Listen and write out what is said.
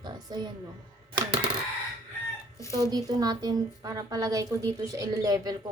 Guys, ayan o. Ayan. Ito dito natin, para palagay ko dito siya, ile-level ko.